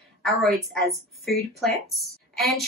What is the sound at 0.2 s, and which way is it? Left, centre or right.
Speech, centre.